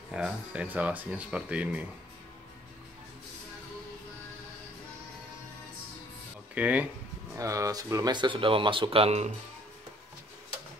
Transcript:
Ya, saya instalasinya seperti ini. Oke, sebelumnya saya sudah memasukkan.